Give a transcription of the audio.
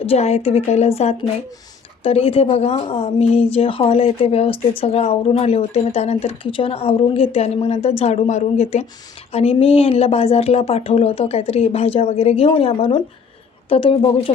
जे आहे ते विकायला जात नाही. तर इथे बघा, मी जे हॉल आहे ते व्यवस्थित सगळं आवरून आले होते. मग त्यानंतर किचन आवरून घेते आणि मग नंतर झाडू मारून घेते. आणि मी ह्यांना बाजारला पाठवलं होतं काहीतरी भाज्या वगैरे घेऊन या म्हणून. तर तुम्ही बघू शकता.